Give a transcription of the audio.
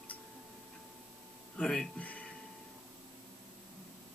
All right.